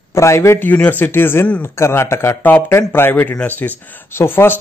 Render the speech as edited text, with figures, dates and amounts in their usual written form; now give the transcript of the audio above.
Private universities in Karnataka, top 10 private universities. So first